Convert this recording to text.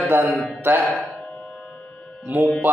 Danta.